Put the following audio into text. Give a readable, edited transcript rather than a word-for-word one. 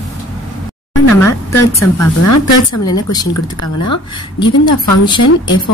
நம்ம third sum பார்க்கலாம். Third சம்ல என்ன கொஸ்டின் கொடுத்துருக்காங்கன்னா, given the function f.